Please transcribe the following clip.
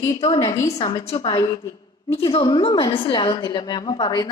തോ നഹി സമച്ചു പായി തി. എനിക്കിതൊന്നും മനസ്സിലാകുന്നില്ല അമ്മ പറയുന്ന.